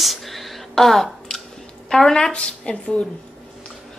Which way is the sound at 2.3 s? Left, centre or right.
Left.